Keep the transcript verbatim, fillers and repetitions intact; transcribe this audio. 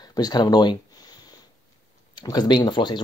Which is kind of annoying because being in the floor state is